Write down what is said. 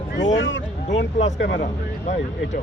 Drone plus camera ভাই এটা।